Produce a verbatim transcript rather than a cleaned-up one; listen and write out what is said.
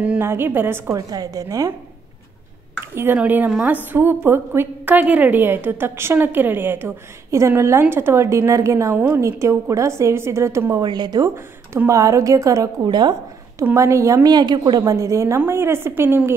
ಚೆನ್ನಾಗಿ ಬೆರೆಸ್ಕೊಳ್ತಾ ಇದ್ದೇನೆ. ಈಗ ನೋಡಿ, ನಮ್ಮ ಸೂಪ್ ಕ್ವಿಕ್ಕಾಗಿ ರೆಡಿ ಆಯಿತು, ತಕ್ಷಣಕ್ಕೆ ರೆಡಿ ಆಯಿತು. ಇದನ್ನು ಲಂಚ್ ಅಥವಾ ಡಿನ್ನರ್ಗೆ ನಾವು ನಿತ್ಯವೂ ಕೂಡ ಸೇವಿಸಿದರೆ ತುಂಬ ಒಳ್ಳೆಯದು, ತುಂಬ ಆರೋಗ್ಯಕರ ಕೂಡ, ತುಂಬಾ ಯಮ್ಮಿಯಾಗಿ ಕೂಡ ಬಂದಿದೆ. ನಮ್ಮ ಈ ರೆಸಿಪಿ ನಿಮಗೆ.